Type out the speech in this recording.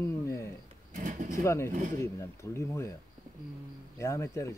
집안의 호들이 뭐냐면 돌림호예요. 외암해자를.